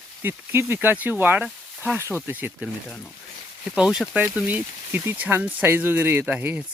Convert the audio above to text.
तितकी पिकाची वाढ फास्ट होते. शेतकरी मित्रांनो, हे पाहू शकताय तुम्ही किती छान साईज वगैरे येत आहे.